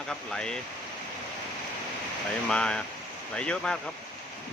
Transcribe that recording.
ครับไหล มาไหลเยอะมากครับ